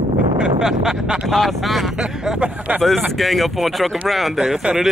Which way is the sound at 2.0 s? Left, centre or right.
Centre.